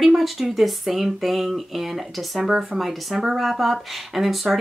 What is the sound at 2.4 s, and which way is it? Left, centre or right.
Speech, centre.